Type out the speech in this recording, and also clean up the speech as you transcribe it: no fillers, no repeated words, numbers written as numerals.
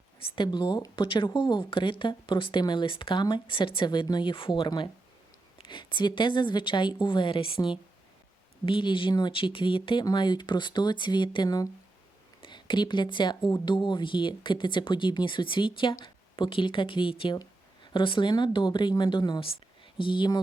Стебло почергово вкрите простими листками серцевидної форми. Цвіте зазвичай у вересні. Білі жіночі квіти мають просту оцвітину. Кріпляться у довгі китицеподібні суцвіття по кілька квітів. Рослина добрий медонос. Її